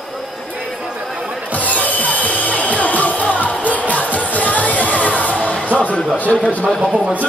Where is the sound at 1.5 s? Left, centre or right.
Left.